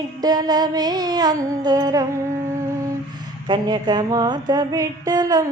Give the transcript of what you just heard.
బిడ్డలమే అందరం, కన్యకమాత బిడ్డలం.